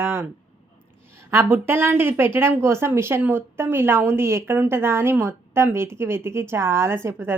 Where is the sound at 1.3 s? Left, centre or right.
Right.